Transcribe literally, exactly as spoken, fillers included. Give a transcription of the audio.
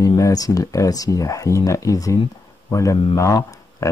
الكلمات الآتية: حينئذ، ولما.